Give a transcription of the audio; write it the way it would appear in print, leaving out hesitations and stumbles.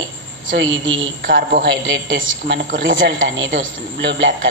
So ఇది carbohydrate టెస్ట్కి మనకు రిజల్ట్ అనేది వస్తుంది, బ్లూ బ్లాక్.